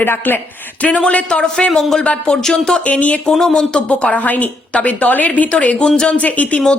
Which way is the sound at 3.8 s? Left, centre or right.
Left.